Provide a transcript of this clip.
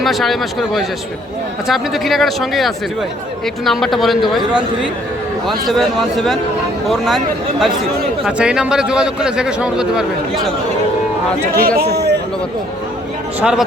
মাস 2.5 মাস করে বয়স আসবে। আচ্ছা, আপনি তো কেনাকাটার সঙ্গেই আছেন, একটু নাম্বারটা বলেন তো ভাই। 01317174956। আচ্ছা, এই নাম্বারে যোগাযোগ করলে দেখে সংগ্রহ করতে পারবেন। আচ্ছা, ঠিক আছে, ধন্যবাদ। সার।